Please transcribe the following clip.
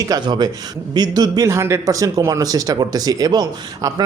কাজ হবে। বিদ্যুৎ বিল 100% কমানোর চেষ্টা করতেছি এবং আপনার।